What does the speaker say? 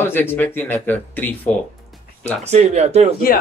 I was expecting like a 3-4 plus. Same, yeah.